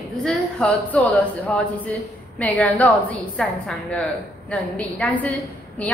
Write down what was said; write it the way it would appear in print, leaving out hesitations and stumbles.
就是合作的时候，其实每个人都有自己擅长的能力，但是你要。